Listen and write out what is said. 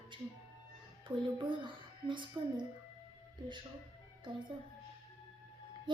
Дівчина. Полюбила, не спинила, пішов та й загинув.